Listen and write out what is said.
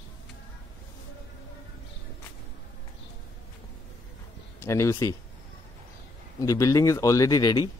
And you see, the building is already ready.